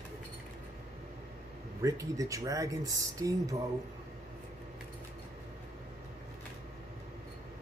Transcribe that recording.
Ricky the Dragon Steamboat.